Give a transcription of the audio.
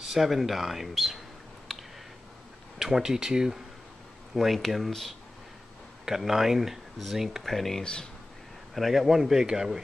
7 dimes, 22 Lincolns, got 9 zinc pennies, and I got one big.